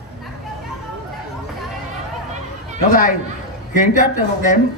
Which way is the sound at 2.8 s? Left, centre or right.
Left.